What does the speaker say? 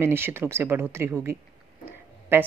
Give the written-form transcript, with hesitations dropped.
में निश्चित रूप से बढ़ोतरी होगी। पैसे।